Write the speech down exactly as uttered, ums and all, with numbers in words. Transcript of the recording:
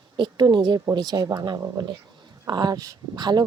একটু নিজের পরিচয় বানাবো বলে। আর ভালো।